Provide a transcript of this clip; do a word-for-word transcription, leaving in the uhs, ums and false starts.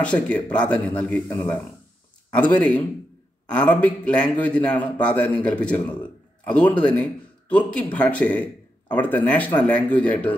ഭാഷയ്ക്ക് പ്രാധാന്യം നൽകി എന്നതാണ്. അതുവരെയും അറബിക് ലാംഗ്വേജിനാണ് പ്രാധാന്യം കൽപ്പിച്ചിരുന്നത്. അതുകൊണ്ട് തന്നെ തുർക്കി ഭാഷയെ അവിടുത്തെ നാഷണൽ ലാംഗ്വേജായിട്ട്.